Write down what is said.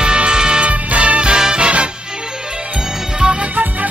(no speech)